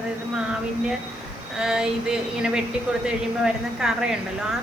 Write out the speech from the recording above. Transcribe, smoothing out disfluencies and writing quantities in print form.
അതായത് മാവിന്റെ ഇത് ഇങ്ങനെ വെട്ടിക്കൊടുത്ത് കഴിയുമ്പോൾ വരുന്ന കറയുണ്ടല്ലോ, ആ.